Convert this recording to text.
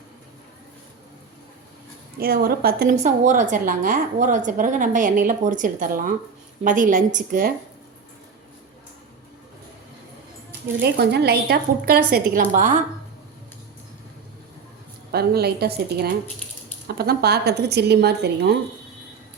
இதை ஒரு 10 நிமிஷம் ஊற வச்சிடலாங்க. ஊற வச்ச பிறகு நம்ம எண்ணெயில் பொரிச்சு எடுத்துடலாம் மதியம் லஞ்சுக்கு. இதுலேயே கொஞ்சம் லைட்டாக ஃபுட் கலர் சேர்த்திக்கலாம்பா. பாருங்கள், லைட்டாக சேர்த்திக்கிறேன். அப்போ தான் பார்க்கறதுக்கு சில்லி மாதிரி தெரியும்.